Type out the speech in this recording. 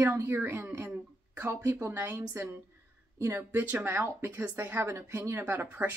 Get on here and call people names and, you know, bitch them out because they have an opinion about a pressure.